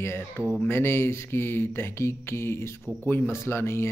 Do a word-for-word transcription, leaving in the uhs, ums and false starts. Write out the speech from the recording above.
है। तो मैंने इसकी तहकीक की, इसको कोई मसला नहीं है।